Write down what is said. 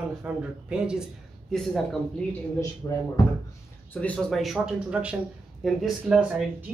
100 pages. This is a complete English grammar book. So this was my short introduction. In this class, I'll teach.